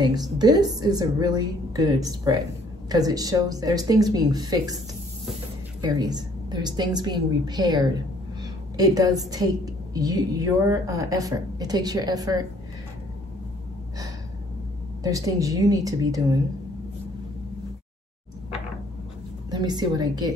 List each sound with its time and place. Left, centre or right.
0.4 s a woman's voice: centre
5.8 s a woman's voice: centre
15.0 s a woman's voice: centre
19.5 s a woman's voice: centre